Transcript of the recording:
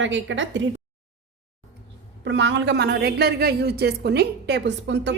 అలాగే ఇక్కడ 3. ఇప్పుడు మామూలుగా మనం రెగ్యులర్గా యూజ్ చేసుకుని టేబుల్ స్పూన్తో.